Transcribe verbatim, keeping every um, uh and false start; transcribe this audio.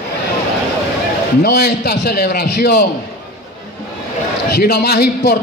No esta celebración, sino más importante.